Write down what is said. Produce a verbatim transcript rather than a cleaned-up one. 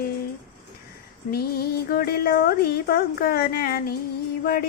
నీ గుడిలో దీపం కాన నీ వడి.